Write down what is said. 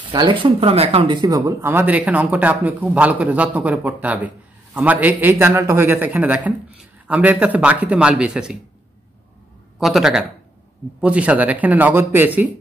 Collection from account receivable, আমাদের এখানে অঙ্কটা আপনি খুব ভালো করে যত্ন করে পড়তে হবে। আমার এই জার্নালটা হয়ে গেছে। এখানে দেখেন আমরা এর কাছে বাকিতে মাল বেচেছি কত টাকার, 25,000। এখানে নগদ পেয়েছি।